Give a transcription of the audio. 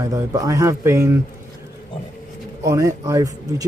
though, but I have been on it. I've reduced.